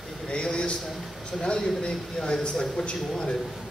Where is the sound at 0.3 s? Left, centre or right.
Left.